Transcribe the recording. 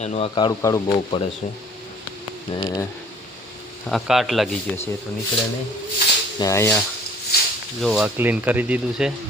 એનું આ કાળું કાળું બહુ પડે છે ને આ કાટ લાગી ગયો છે, એ તો નીકળે નહીં. ને અહીંયા જો આ ક્લીન કરી દીધું છે.